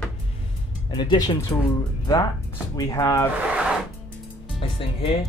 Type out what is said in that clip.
In addition to that, we have this thing here.